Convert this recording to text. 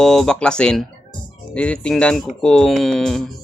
Baklasin, titingnan ko kung